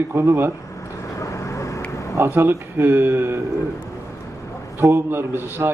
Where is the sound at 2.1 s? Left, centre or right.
Right.